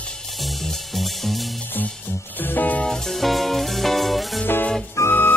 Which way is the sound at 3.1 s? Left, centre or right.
Centre.